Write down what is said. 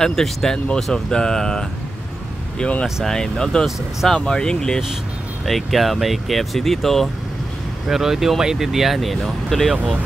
Understand most of the yung mga sign. Although some are English, like may KFC dito, pero hindi mo maintindihan eh, no? Tuloy ako.